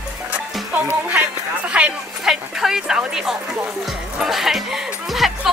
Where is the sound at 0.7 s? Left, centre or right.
Right.